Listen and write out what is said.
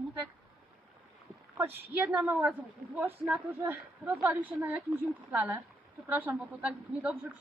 Smutek. Choć jedna mała złość na to, że rozwalił się na jakimś ziomku. Przepraszam, bo to tak niedobrze.